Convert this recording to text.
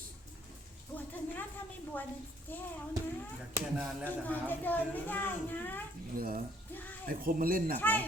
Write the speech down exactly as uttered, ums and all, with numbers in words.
บวชเถอะนะถ้าไม่บวชแย่เอานะ อยากแก้นานแล้วแต่หา อีกหน่อยจะเดินไม่ได้นะ เหรอไอ้คมมันเล่นหนักเหรอ ใช่